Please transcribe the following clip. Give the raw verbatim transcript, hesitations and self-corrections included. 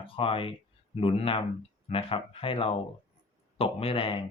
คอยหนุนนำนะครับ ให้เรา ตกไม่แรง